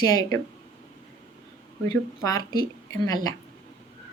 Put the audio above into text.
തീർച്ചയായിട്ടും ഒരു പാർട്ടി എന്നല്ല.